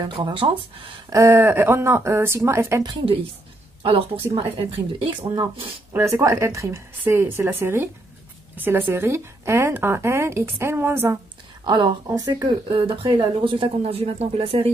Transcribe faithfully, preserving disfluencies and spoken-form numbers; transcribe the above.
De convergence. Euh, on a euh, sigma fn' de x. Alors pour sigma fn' de x, on a, euh, c'est quoi fn'? C'est la série, c'est la série n à n xn moins un. Alors, on sait que euh, d'après le résultat qu'on a vu maintenant, que la série.